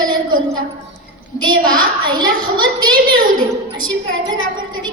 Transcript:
Colour कोणता? देवा, आईला हवं ते मिळू दे, अशी प्रार्थना आपण कधी